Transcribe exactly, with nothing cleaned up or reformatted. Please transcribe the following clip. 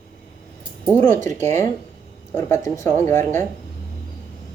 ஊற வச்சுருக்கேன் ஒரு பத்து நிமிஷம். இங்கே பாருங்க.